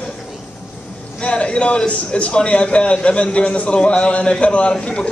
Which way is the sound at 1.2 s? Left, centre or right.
Left.